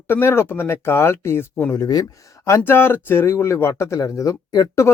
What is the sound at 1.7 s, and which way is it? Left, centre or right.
Speech, left.